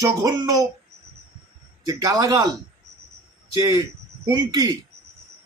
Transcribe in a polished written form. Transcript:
জঘন্য যে গালাগাল, যে হুমকি।